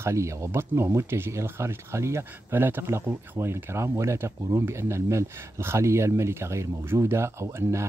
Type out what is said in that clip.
الخلية وبطنه متجه إلى خارج الخلية، فلا تقلقوا إخواني الكرام ولا تقولون بأن الخلية الملكة غير موجودة أو أن.